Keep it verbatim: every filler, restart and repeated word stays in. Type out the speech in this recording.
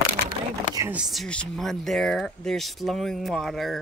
Why? Because there's mud there, there's flowing water.